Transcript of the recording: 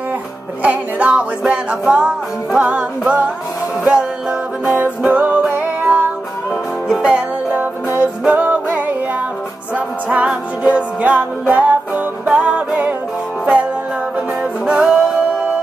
But ain't it always been a fun, fun, fun? You fell in love and there's no way out. You fell in love and there's no way out. Sometimes you just gotta laugh about it. Fell in love and there's no